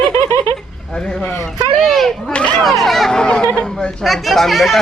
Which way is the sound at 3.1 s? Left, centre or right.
Left.